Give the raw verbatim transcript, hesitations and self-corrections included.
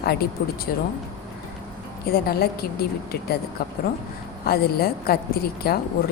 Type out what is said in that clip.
அடி பிடிச்சிரும். இதை நல்லா கிண்டி விட்டுட்டதுக்கப்புறம் அதில் கத்திரிக்காய், உருளை.